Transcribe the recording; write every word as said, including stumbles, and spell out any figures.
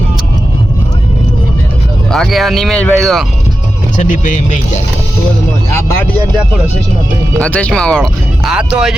આગે આ નિમેશભાઈ તો છડી પહેરીને બેસી જાય. આ બાડિયા દેખાડો, ચશ્મા પહેરીને. આ ચશ્મા વાળો આ તો.